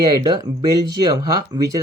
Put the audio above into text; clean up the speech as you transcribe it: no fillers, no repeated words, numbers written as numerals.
ड बेल्जियम हा विजेता.